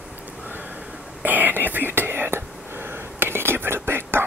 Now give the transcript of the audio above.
And if you did, can you give it a big thumbs?